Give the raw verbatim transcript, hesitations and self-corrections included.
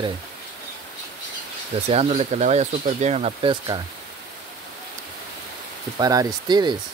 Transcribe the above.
Deseándole que le vaya súper bien en la pesca. Y para Aristides.